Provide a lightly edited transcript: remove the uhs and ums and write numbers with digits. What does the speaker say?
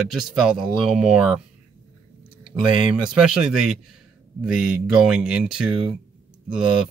It just felt a little more lame, especially the going into the